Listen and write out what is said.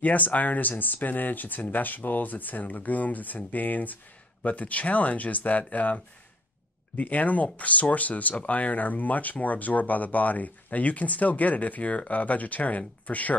Yes, iron is in spinach, it's in vegetables, it's in legumes, it's in beans, but the challenge is that the animal sources of iron are much more absorbed by the body. Now, you can still get it if you're a vegetarian, for sure.